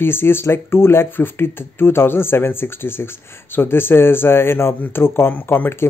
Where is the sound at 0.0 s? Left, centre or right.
Left.